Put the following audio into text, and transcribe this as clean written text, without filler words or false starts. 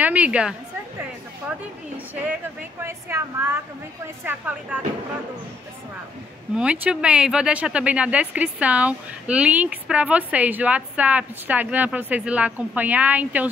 Amiga? Com certeza, pode vir, chega, vem conhecer a marca, vem conhecer a qualidade do produto, pessoal. Muito bem, vou deixar também na descrição links para vocês do WhatsApp, do Instagram, para vocês ir lá acompanhar. Então